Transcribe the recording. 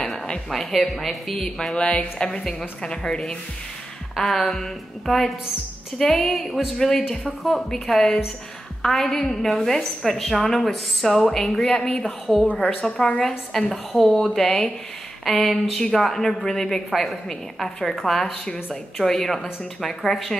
And like my hip, my feet, my legs, everything was kind of hurting. But today was really difficult because I didn't know this, but Zhanna was so angry at me the whole rehearsal progress and the whole day. And she got in a really big fight with me after a class. She was like, Joy, you don't listen to my corrections.